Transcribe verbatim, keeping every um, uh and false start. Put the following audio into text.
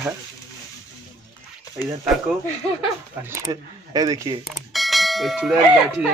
इधर ताको, ये देखिए एक चुड़ैल बैठी है।